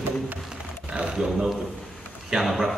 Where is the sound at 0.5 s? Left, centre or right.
Centre.